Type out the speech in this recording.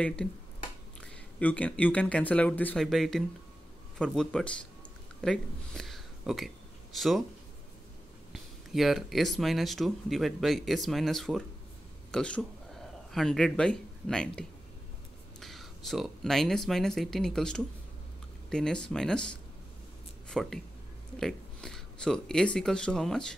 18. You can cancel out this 5 by 18 for both parts, right? Okay, so here s minus 2 divided by s minus 4 equals to 100 by 90. So 9s minus 18 equals to 10s minus 40, right? So s equals to how much?